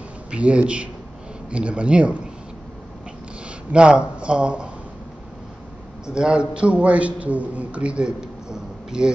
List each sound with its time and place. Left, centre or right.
0.3 s speech: right
3.4 s speech: centre
6.0 s a man's voice: centre